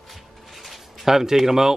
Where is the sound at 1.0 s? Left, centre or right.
Centre.